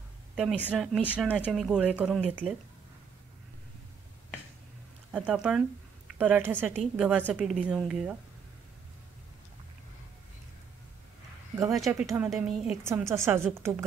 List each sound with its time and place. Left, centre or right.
0.4 s a woman's voice: centre
5.1 s a woman's voice: centre
11.5 s a woman's voice: centre